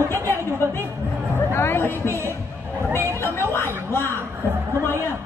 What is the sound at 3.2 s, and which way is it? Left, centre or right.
Speech, left.